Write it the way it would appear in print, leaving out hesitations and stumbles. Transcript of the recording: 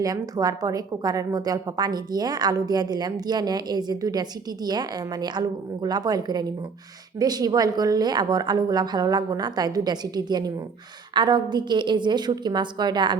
দিলাম। ধোয়ার পরে কুকারের মধ্যে অল্প পানি দিয়ে আলু দিয়ে দিলাম। দিয়ে নিয়ে এই যে দুইটা সিটি দিয়ে মানে আলুগুলা বয়েল করে নিব। বেশি বয়েল করলে আবার আলুগুলা ভালো লাগবো না, তাই দুইটা সিটি দিয়ে নিব। আর একদিকে এই যে শুটকি মাছ কয়টা।